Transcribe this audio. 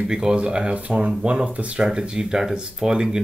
Because I have found one of the strategy that is falling.